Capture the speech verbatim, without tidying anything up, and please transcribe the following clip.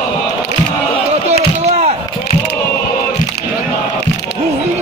Прокуратура, давай!